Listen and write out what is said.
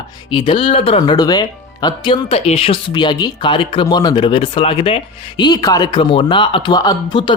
ಇದೆಲ್ಲದರ ನಡುವೆ ಅತ್ಯಂತ ಯಶಸ್ವಿಯಾಗಿ ಕಾರ್ಯಕ್ರಮವನ್ನು ನೆರವೇರಿಸಲಾಗಿದೆ. ಈ ಕಾರ್ಯಕ್ರಮವನ್ನು ಅಥವಾ ಅದ್ಭುತ.